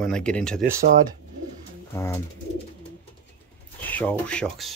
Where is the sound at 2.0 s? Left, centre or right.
Centre.